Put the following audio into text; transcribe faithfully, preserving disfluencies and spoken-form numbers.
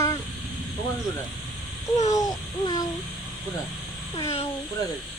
তোমার কোথায়? কোথায়? কোথায়?